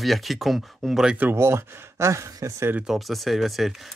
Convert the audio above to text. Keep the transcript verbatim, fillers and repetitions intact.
Aqui com um Breakthrough Bola. Ah, é sério, Topps, é sério, é sério.